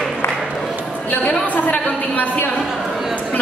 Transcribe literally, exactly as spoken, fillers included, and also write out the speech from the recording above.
Lo que vamos a hacer a continuación.